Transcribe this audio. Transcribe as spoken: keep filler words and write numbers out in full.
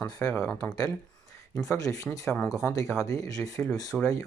De faire en tant que tel. Une fois que j'ai fini de faire mon grand dégradé, j'ai fait le soleil.